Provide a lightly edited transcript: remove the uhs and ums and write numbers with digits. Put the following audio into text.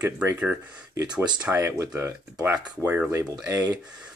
Breaker. You twist tie it with the black wire labeled A.